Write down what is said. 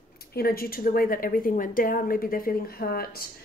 You know, due to the way that everything went down, maybe they're feeling hurt.